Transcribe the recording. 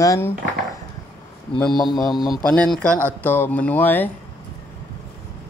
Mempanenkan atau menuai.